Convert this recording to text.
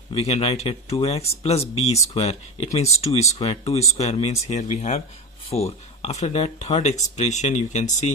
We can write here 2x plus b square. It means 2 square. 2 square means here we have 4. After that, third expression, you can see.